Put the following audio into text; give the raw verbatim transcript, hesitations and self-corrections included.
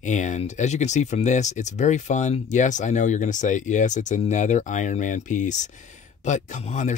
And as you can see from this, it's very fun. Yes, I know you're gonna say, yes, it's another Iron Man piece, but come on, there's